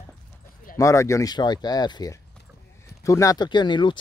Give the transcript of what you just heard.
Maradjon is rajta, elfér. Tudnátok jönni, Luci?